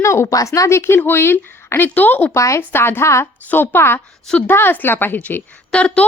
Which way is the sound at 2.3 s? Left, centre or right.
Left.